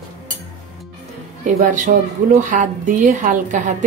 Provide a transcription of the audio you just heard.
এবার সবগুলো হাত দিয়ে হালকা হাতে।